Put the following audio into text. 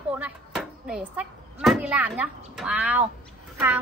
Bộ này để sách mang đi làm nhá. Wow. Hàng.